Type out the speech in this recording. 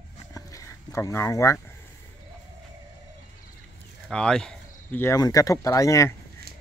Còn non quá. Rồi, video mình kết thúc tại đây nha.